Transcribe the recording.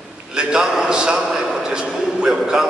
Laetamur sane quotiescumque hoc.